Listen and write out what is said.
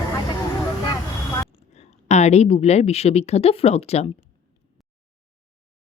আর এই বুবলার বিশ্ববিখ্যাত frog jump.